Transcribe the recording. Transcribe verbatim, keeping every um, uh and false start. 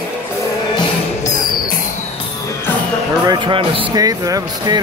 Everybody trying to skate that haven't skated.